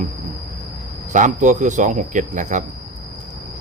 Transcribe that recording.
สามตัวคือ267นะครับ